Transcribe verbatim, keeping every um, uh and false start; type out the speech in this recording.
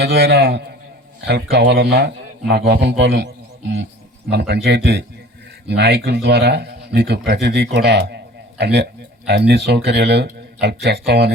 ఏదైనా హెల్ప్ కావాలన్నా మా గోపన్పాలెం మ్, మన పంచాయతీ నాయకుల ద్వారా మీకు ప్రతిదీ కూడా అన్ని అన్ని సౌకర్యాలు హెల్ప్ చేస్తామని.